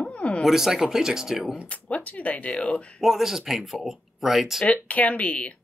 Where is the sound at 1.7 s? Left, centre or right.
Left.